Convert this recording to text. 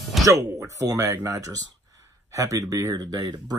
Joe at 4 Mag Nitrous. Happy to be here today to bring